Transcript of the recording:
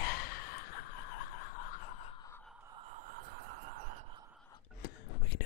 We can do.